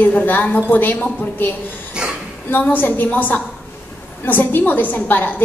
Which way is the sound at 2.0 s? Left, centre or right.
Centre.